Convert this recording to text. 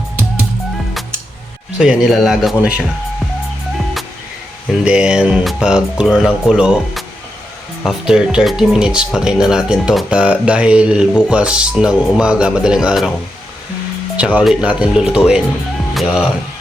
So yan, ilalaga ko na siya. And then, pag kulo ng kulo, after 30 minutes, patay na natin to. Dahil bukas ng umaga, madaling araw, tsaka ulit natin lulutuin. Yan.